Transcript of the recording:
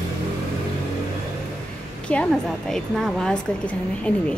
क्या मज़ा आता है इतना आवाज़ करके जाने में। एनीवे।